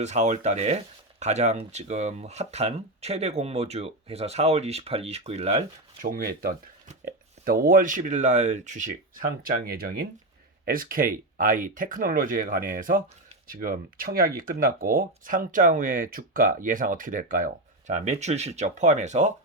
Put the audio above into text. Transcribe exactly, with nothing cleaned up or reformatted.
사월 달에 가장 지금 핫한 최대 공모주 해서 사월 이십팔, 이십구일 날 종료했던 또 오월 십일 날 주식 상장 예정인 에스케이아이 테크놀로지에 관해서 지금 청약이 끝났고 상장 후에 주가 예상 어떻게 될까요? 자, 매출 실적 포함해서.